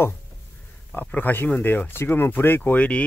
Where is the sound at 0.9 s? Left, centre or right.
Left.